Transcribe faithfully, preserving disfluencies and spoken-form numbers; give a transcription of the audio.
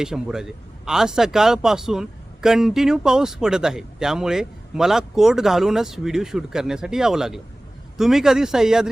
शंभूराजे. आज सकाळपासून कंटिन्यू पाऊस पडत आहे, त्यामुळे मला कोट घालूनच व्हिडिओ शूट करण्यासाठी यावं लागलं. तुम्ही कधी सह्याद्री